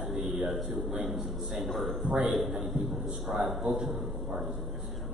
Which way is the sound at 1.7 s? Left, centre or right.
Centre.